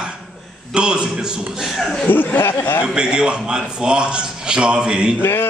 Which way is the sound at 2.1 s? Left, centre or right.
Left.